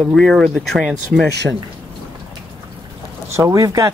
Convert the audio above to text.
Rear of the transmission. So we've got